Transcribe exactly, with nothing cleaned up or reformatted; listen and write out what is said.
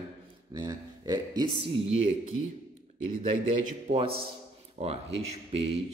Né? É, esse lhe aqui, ele dá a ideia de posse. Ó, respeite.